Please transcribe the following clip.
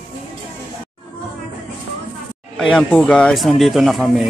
Ayan po guys, nandito na kami.